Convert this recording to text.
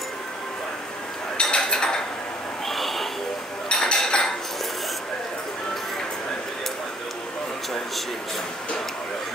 中线。